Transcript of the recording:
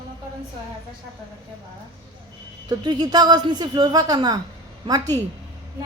মনে করেন 6,000 7,000 টাকা ভাড়া। তো তুই কি তাগজ নিচে ফ্লোর ফাঁকা না মাটি? না।